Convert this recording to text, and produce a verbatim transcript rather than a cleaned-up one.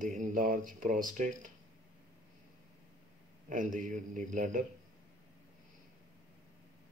The enlarged prostate and the urinary bladder.